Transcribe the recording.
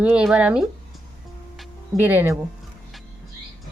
নিয়ে এবার আমি বেলে নেব।